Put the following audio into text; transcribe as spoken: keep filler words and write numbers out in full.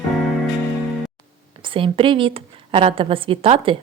Всім привіт! Рада вас вітати.